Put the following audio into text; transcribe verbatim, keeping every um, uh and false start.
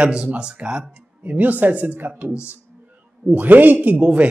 Dos Mascate, em mil setecentos e quatorze. O rei que governava.